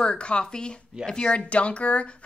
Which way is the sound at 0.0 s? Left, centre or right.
Left.